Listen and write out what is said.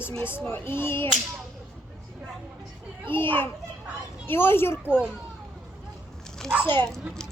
Звісно, і огірком. І все.